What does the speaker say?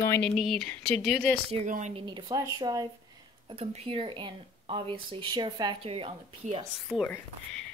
Going to need to do this, you're going to need a flash drive, a computer, and obviously SHAREfactory on the PS4.